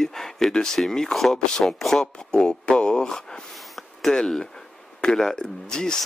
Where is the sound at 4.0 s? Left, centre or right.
Centre.